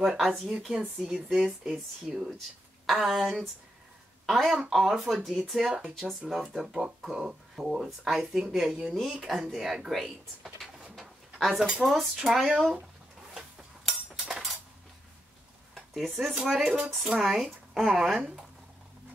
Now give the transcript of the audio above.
But as you can see, this is huge. And I am all for detail. I just love the buckle holes. I think they're unique and they are great. As a first trial, this is what it looks like on.